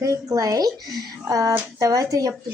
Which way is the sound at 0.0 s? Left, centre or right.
Right.